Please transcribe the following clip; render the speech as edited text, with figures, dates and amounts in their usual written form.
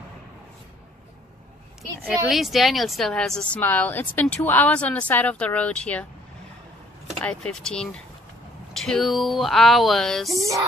At least Daniel still has a smile. It's been 2 hours on the side of the road here. I-15. 2 hours.